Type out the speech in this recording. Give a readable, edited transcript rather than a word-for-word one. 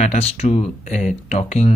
Attached to a talking